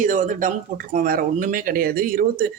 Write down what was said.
இதை வந்து டம் போட்டிருக்கோம், வேறு ஒன்றுமே கிடையாது.